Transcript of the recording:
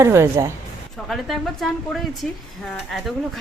হয়ে যায়। সকালে তো একবার চান করেইছি, হ্যাঁ, এতগুলো।